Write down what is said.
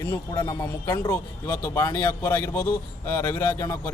ಇನ್ನೂ ಕೂಡ ನಮ್ಮ ಮುಖಂಡರು ಇವತ್ತು ಬಾಣಿ ಅಕ್ಕೋರಾಗಿರ್ಬೋದು, ರವಿರಾಜಣ್ಣ.